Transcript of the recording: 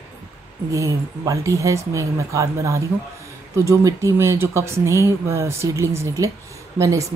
ये बाल्टी है, इसमें मैं खाद बना रही हूँ। तो जो मिट्टी में जो कप्स नहीं सीडलिंग्स निकले, मैंने इसमें।